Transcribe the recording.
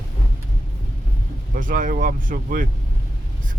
Бажаю вам, щоб ви.